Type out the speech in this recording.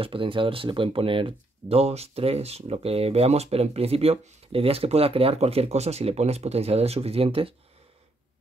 Los potenciadores se le pueden poner 2, 3, lo que veamos, pero en principio la idea es que pueda crear cualquier cosa si le pones potenciadores suficientes.